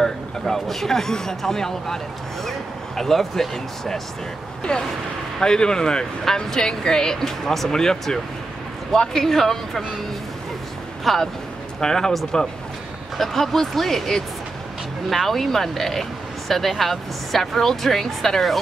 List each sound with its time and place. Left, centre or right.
0.0 s speech: centre
3.0 s speech: centre
4.7 s speech: centre
11.1 s speech: centre
11.8 s speech: centre